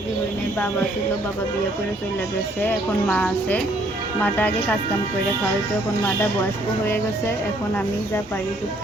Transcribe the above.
হই নাই, বাবা ছিল, বাবা বিয়ে করে চলে গেছে, এখন মা আছে। মাটা আগে কাজ কাম করে খাওয়াইতো, এখন মাটা বয়স্ক হয়ে গেছে, এখন আমি যা পারি।